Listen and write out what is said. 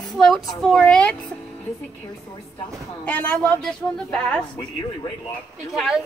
Floats for it. Visit caresource.com. And I love this one the best. With Erie Rate Lock, because